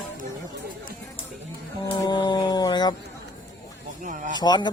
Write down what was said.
โอ้นะครับ ช้อนครับ